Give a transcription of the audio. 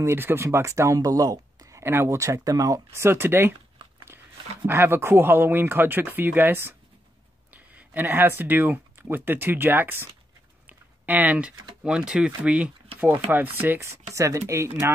In the description box down below, and I will check them out. So today, I have a cool Halloween card trick for you guys, and it has to do with the two jacks and 1, 2, 3, 4, 5, 6, 7, 8, 9.